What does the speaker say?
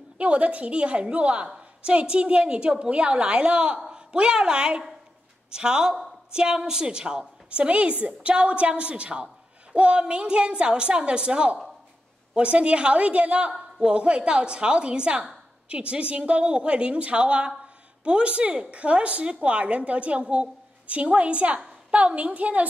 因为我的体力很弱啊，所以今天你就不要来了，不要来。朝将是朝，什么意思？朝将是朝。我明天早上的时候，我身体好一点了，我会到朝廷上去执行公务，会临朝啊。不是可使寡人得见乎？请问一下，到明天的。